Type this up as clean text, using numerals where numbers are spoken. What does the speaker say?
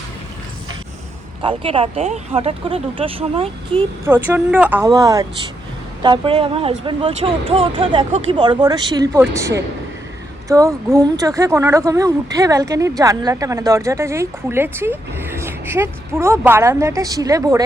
কালকে রাতে হঠাৎ করে 2টোর সময় কি প্রচণ্ড আওয়াজ, তারপরে আমার হাজব্যান্ড বলছে ওঠো ওঠো, দেখো কি বড় বড় শিল পড়ছে। তো ঘুম চোখে কোনো রকমে উঠে ব্যালকনির জানলাটা মানে দরজাটা যেই খুলেছি, সে পুরো বারান্দাটা শিলে ভরে।